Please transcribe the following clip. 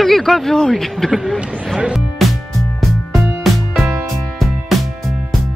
Kako je bilo vikend?